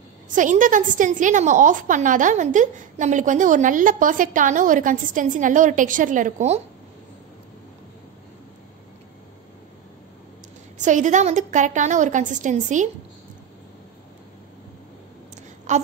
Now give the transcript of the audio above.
So இந்த கன்சிஸ்டன்சிலேயே நம்ம of பண்ணாதான் வந்து நம்மளுக்கு வந்து ஒரு நல்ல பர்ஃபெக்டான ஒரு கன்சிஸ்டன்சி, நல்ல ஒரு டெக்ஸ்சரில் இருக்கும். ஸோ இதுதான் வந்து கரெக்டான ஒரு கன்சிஸ்டன்சி.